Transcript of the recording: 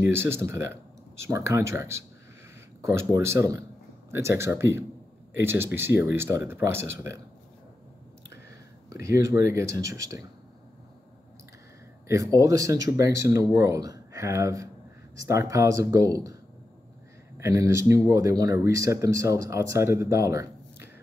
Need a system for that. Smart contracts, cross-border settlement. That's XRP. HSBC already started the process with it. But here's where it gets interesting. If all the central banks in the world have stockpiles of gold, and in this new world they want to reset themselves outside of the dollar,